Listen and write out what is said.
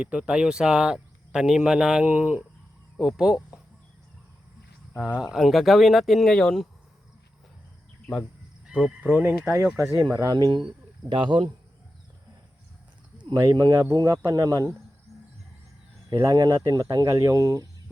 Dito tayo sa taniman ng upo. Ang gagawin natin ngayon, mag-pruning tayo kasi maraming dahon. May mga bunga pa naman. Kailangan natin matanggal yung